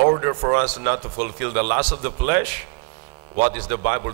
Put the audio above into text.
Order for us not to fulfill the lust of the flesh, what is the Bible?